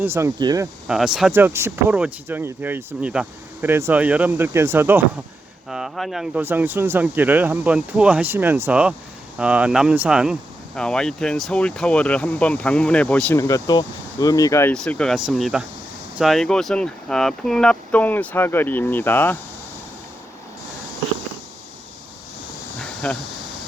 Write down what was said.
순성길 사적 10호로 지정이 되어 있습니다. 그래서 여러분들께서도 한양도성 순성길을 한번 투어하시면서 남산 YTN 서울타워를 한번 방문해 보시는 것도 의미가 있을 것 같습니다. 자, 이곳은 풍납동 사거리입니다.